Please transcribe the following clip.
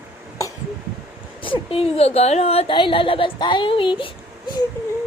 Gagala nga tayo, lalabas tayo eh.